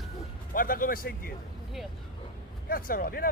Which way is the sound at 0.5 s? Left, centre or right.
Left.